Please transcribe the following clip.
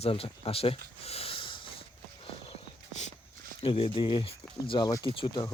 জাল আসে। এদিকে জ্বালা কিছুটা।